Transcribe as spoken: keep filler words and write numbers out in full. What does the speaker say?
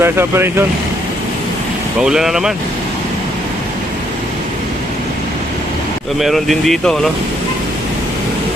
Tayo sa operation. Maulan na naman. So, meron din dito, no?